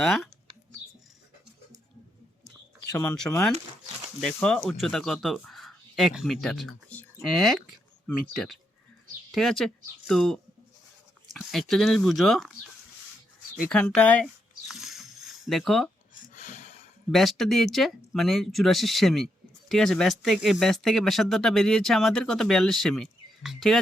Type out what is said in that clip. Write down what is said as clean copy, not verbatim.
সমান সমান দেখো উচ্চতা কত, 1 মিটার, 1 মিটার, ঠিক আছে। তো একটা জিনিস বুঝো, এখানটায় দেখো ব্যাসটা দিয়েছে মানে 84 সেমি, ঠিক আছে। ব্যাস থেকে ব্যাসার্ধটা বেরিয়েছে আমাদের কত, 42 সেমি, ঠিক আছে।